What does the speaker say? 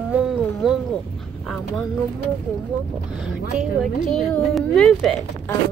Mongo, mongo, mongo, mongo, mongo. Do move it.